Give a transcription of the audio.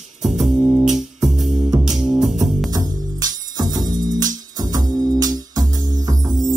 (no speech)